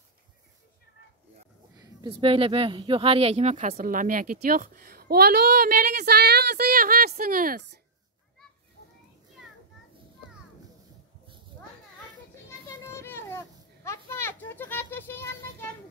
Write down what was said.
Biz böyle bir yukarıya yemek hazırlamaya gidiyor. Oğlum elinizi ayağınızı yakarsınız. Ateşin yanına. Fatma çocuk ateşin yanına gelmiş.